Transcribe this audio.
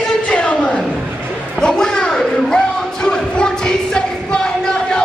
Ladies and gentlemen, the winner in round 2 at 14 seconds by knockout.